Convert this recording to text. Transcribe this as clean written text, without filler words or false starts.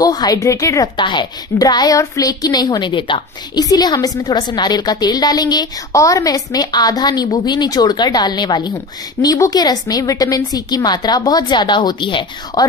को हाइड्रेटेड रखता है, ड्राई और फ्लेकी नहीं होने देता। इसीलिए हम इसमें थोड़ा सा नारियल का तेल डालेंगे और मैं इसमें आधा नींबू भी निचोड़कर डालने वाली हूँ। नींबू के रस में विटामिन सी की मात्रा बहुत ज्यादा होती है और